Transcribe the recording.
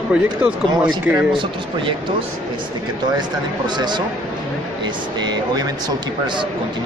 Proyectos como el que... Sí traemos otros proyectos que todavía están en proceso. Obviamente Soul Keepers continúa.